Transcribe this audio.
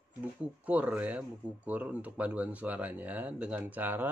buku kur ya, buku kur untuk paduan suaranya dengan cara